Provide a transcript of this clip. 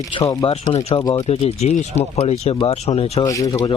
6, 1206 ભાવ થયો છે. જીવીસ મગફળી છે, 1206, જોઈ શકો છો.